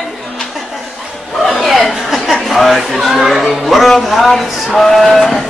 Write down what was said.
I can show the world how to smile.